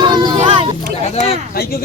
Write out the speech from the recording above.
দেখা যাক।